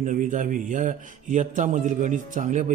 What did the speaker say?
9वी, 10वी या इयत्तामधील गणित चांगल्यापैकी.